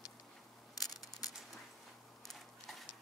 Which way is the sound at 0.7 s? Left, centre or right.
Left.